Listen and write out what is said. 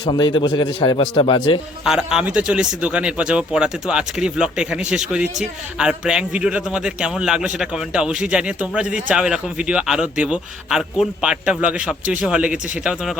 সন্ধ্যা দিতে বসে গেছে, 5:30 বাজে। আর আমি তো চলে এসেছি দোকানে, এরপর যাবো পড়াতে। তো আজকের এই ব্লগটা এখানেই শেষ করে দিচ্ছি। আর প্র্যাঙ্ক ভিডিওটা তোমাদের কেমন লাগলো সেটা কমেন্টে অবশ্যই জানিয়ে, তোমরা যদি চাও এরকম ভিডিও আরও দেবো, আর কোন পার্টটা ব্লগে সবচেয়ে বেশি ভালো লেগেছে সেটাও তোমরা।